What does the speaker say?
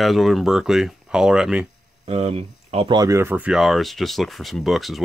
Guys over in Berkeley, holler at me. I'll probably be there for a few hours. Just look for some books as well.